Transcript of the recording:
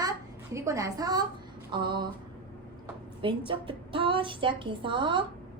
그리고 나서 왼쪽부터 시작해서.